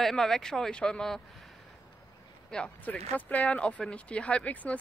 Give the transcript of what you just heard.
Immer wegschaue. Ich schaue immer, ja, zu den Cosplayern, auch wenn ich die halbwegs nur